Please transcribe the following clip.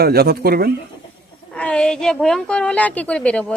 যাতায়াত করবেন? আর এই যে ভয়ঙ্কর হলে আর কি করে বেরোবো?